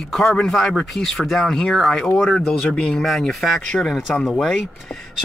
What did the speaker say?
Carbon fiber piece for down here I ordered. Those are being manufactured and it's on the way.